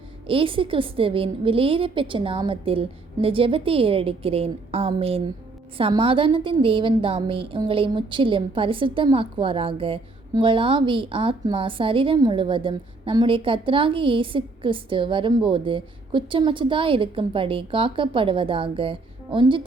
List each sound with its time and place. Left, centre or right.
0.3 s a woman's voice: centre